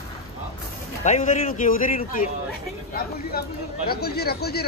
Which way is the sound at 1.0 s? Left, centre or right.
Left.